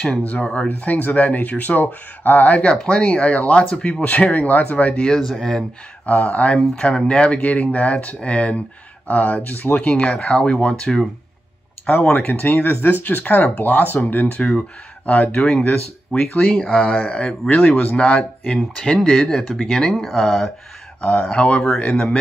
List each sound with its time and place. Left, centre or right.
0.1 s speech: left
2.7 s speech: centre
3.1 s speech: left
5.0 s speech: centre
6.0 s speech: left
16.3 s speech: centre
21.3 s speech: left